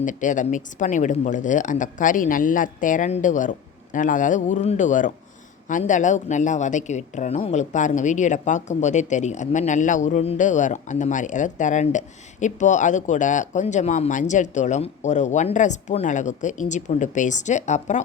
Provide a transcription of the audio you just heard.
வந்துட்டு அதை மிக்ஸ் பண்ணி விடும் பொழுது அந்த கறி நல்லா திரண்டு வரும், நல்லா அதாவது உருண்டு வரும். அந்த அளவுக்கு நல்லா வதக்கி விட்டுறணும். உங்களுக்கு பாருங்கள், வீடியோவில் பார்க்கும்போதே தெரியும், அது மாதிரி நல்லா உருண்டு வரும். அந்த மாதிரி அதாவது திரண்டு. இப்போது அது கூட கொஞ்சமாக மஞ்சள் தூளும் ஒரு 1.5 ஸ்பூன் அளவுக்கு இஞ்சி பூண்டு பேஸ்ட்டு, அப்புறம்.